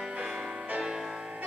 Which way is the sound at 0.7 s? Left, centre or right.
Right.